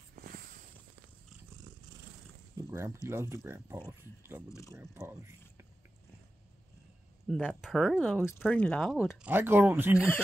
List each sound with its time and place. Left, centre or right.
0.1 s a sound: right
2.5 s a sound: centre
3.1 s speech: centre
4.5 s speech: centre
4.7 s speech: centre
7.2 s speech: centre
9.2 s speech: centre